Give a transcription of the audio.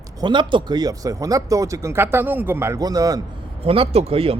혼합도 거의 없어요. 혼합도 지금 갖다 놓은 거 말고는 혼합도 거의.